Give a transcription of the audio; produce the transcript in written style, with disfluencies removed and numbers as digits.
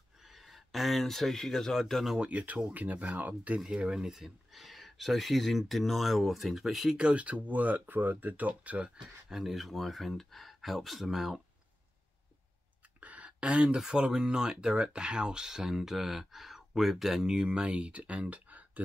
And so she goes, I don't know what you're talking about. I didn't hear anything. So she's in denial of things. But she goes to work for the doctor and his wife and helps them out. And the following night, they're at the house and with their new maid. And the